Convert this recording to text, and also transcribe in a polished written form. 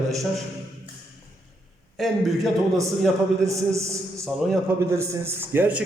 Arkadaşlar. En büyük yatak odası yapabilirsiniz. Salon yapabilirsiniz. Gerçekten.